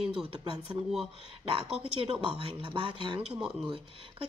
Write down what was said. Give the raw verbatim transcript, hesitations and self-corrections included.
Rồi tập đoàn Sun World đã có cái chế độ bảo hành là ba tháng cho mọi người. Các.